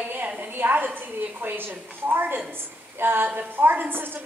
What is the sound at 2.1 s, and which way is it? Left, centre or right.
A woman's voice, right.